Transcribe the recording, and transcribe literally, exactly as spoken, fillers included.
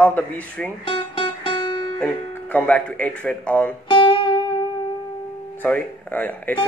Of the B string, then come back to eighth fret on, sorry, uh, yeah, eighth fret.